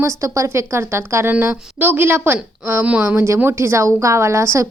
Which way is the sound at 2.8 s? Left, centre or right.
Centre.